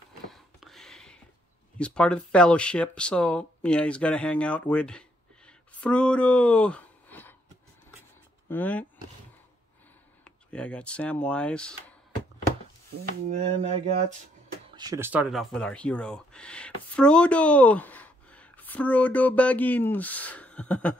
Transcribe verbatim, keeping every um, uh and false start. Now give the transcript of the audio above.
He's part of the fellowship, so yeah, he's gotta hang out with Frodo. All right. So yeah, I got Samwise. And then I got, I should have started off with our hero, Frodo! Frodo Baggins.